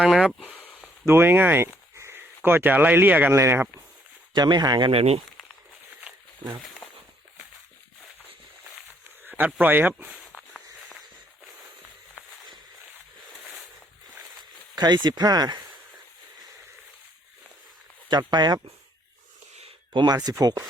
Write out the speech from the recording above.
นะครับ ดูง่ายๆ ก็จะไล่เลี่ยกันเลยนะครับ จะไม่ห่างกันแบบนี้นะครับ อัดปล่อยครับ ใคร15จัดไปครับ ผมอัด16